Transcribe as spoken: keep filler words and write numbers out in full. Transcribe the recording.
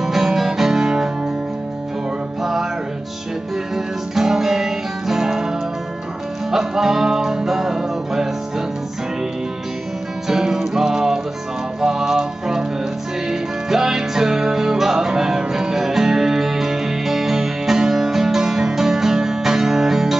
For a pirate ship is coming down upon the western sea to rob us of our property, going to America.